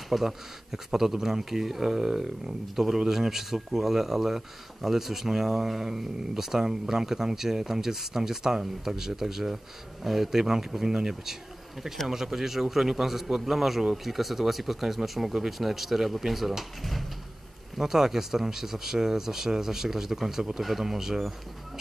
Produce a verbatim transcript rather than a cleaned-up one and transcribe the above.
Wpada, jak wpada do bramki, dobre uderzenie przy słupku, ale, ale, ale cóż, no ja dostałem bramkę tam, gdzie, tam, gdzie, tam, gdzie stałem, także, także tej bramki powinno nie być. I tak śmiało można powiedzieć, że uchronił pan zespół od blamażu, bo kilka sytuacji pod koniec meczu mogło być nawet cztery albo pięć zero. No tak, ja staram się zawsze, zawsze, zawsze grać do końca, bo to wiadomo, że